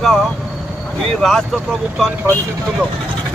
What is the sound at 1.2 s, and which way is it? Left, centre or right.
Speech, centre.